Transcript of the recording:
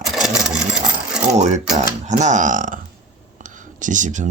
해봅니다. 오, 일단 하나 73.